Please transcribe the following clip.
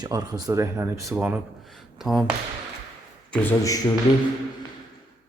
Arxası da rənglənib, sıvanıb, tam gözəl iş görülüb.